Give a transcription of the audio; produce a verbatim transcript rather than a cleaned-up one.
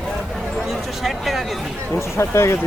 তিনশো ষাট টাকা কেজি। তিনশো ষাট টাকা কেজি।